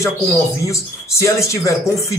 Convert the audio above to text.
Com ovinhos, se ela estiver com